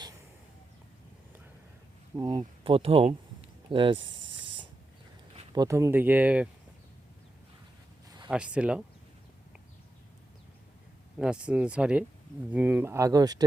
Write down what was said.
প্রথম দিকে আসছিল, সরি, আগস্টের।